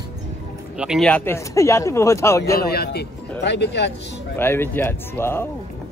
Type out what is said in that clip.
Laking yate. Yate po ba tawag dyan? Oh, yate. Private yachts. Private yachts. Wow.